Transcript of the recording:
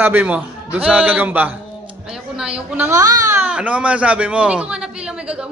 Sabi mo, doon sa gagamba. Ayoko na nga. Ano nga masasabi mo? Hindi ko nga napila may gagamba.